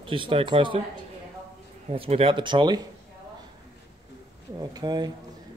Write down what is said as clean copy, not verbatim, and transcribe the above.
Just stay close to it. That's without the trolley. Okay.